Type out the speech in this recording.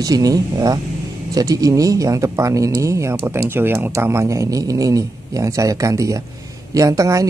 Sini ya. Jadi ini yang depan ini, yang potensio yang utamanya ini yang saya ganti ya. Yang tengah ini.